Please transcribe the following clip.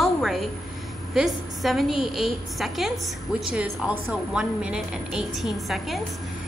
Rate, this 78 seconds, which is also 1 minute and 18 seconds,